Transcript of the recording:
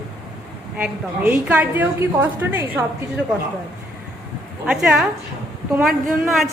একদম। এই কাজেও কি কষ্ট নেই? সব কিছুতে কষ্ট আছে। আচ্ছা, তোমার জন্য।